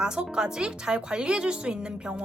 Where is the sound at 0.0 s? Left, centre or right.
Centre.